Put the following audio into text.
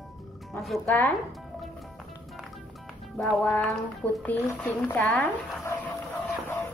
Masukkan bawang putih cincang.